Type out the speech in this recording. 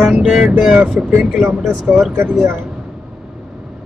115 kilometres cover कर लिया है।